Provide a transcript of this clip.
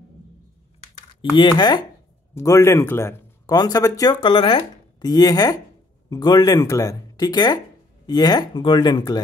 ये है golden colour. कौन सा बच्चों कलर है? तो ये है गोल्डन कलर, ठीक है, ये है गोल्डन कलर।